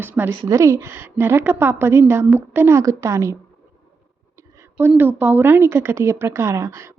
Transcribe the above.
ಸ್ಮರಿಸಿದರೆ ನರಕ ಪಾಪದಿಂದ ಮುಕ್ತನಾಗುತ್ತಾನೆ. ಒಂದು ಪೌರಾಣಿಕ ಕಥೆಯ ಪ್ರಕಾರ.